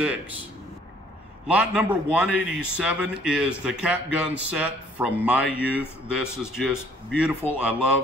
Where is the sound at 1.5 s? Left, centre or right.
Centre.